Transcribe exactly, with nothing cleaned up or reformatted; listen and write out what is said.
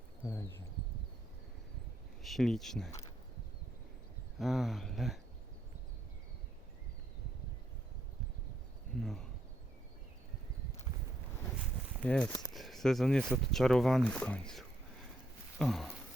Lezie. Śliczny. Ale. No. Jest. Sezon jest odczarowany w końcu. O.